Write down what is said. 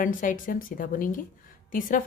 Front side से हम सीधा बुनेंगे। तीसरा।